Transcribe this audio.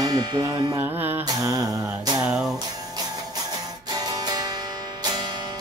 Gonna burn my heart out.